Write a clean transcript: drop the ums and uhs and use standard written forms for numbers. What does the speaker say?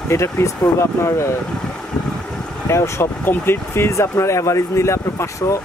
এটা পিস পড়বে আপনার সব কমপ্লিট পিস আপনার অ্যাভারেজ নিলে আপনার 500।